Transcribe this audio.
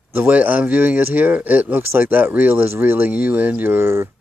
The way I'm viewing it here, it looks like that reel is reeling you in your